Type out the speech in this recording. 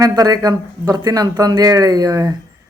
ತಾರೀಕು ಅಂತ ಬರ್ತೀನಿ ಅಂತಂದು ಹೇಳಿ.